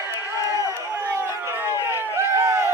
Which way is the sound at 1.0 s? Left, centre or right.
Right.